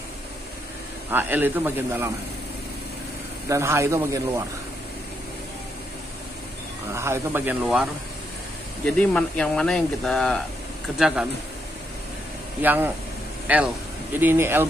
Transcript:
L itu bagian dalam dan H itu bagian luar. H itu bagian luar. Jadi yang mana yang kita kerjakan? Yang L. Jadi ini L.